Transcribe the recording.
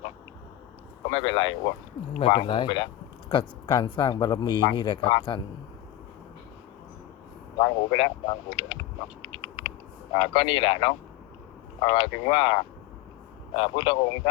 ก็ไม่เป็นไร ไม่เป็นไร วางหูไปแล้ว ก็การสร้างบารมีนี่แหละครับท่าน วางหูไปแล้ววางหูไปแล้วเนาะ ก็นี่แหละเนาะ ถึงว่า พุทธองค์